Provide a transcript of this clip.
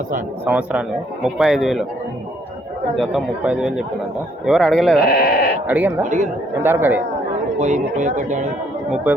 సంవత్సరాన్ని 35,000. జత 35,000 చెప్పిందంట. ఎవరు అడగలేదా? అడిగిందా? ఎంత వరకు అడిగా? 30, 31. 30.